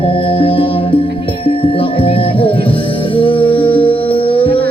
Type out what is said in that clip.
ละออ